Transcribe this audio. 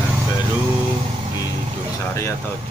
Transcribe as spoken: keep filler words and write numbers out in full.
Baru di Dongsari atau.